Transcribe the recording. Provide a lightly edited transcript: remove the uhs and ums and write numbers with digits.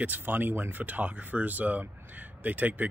It's funny when photographers, they take pictures.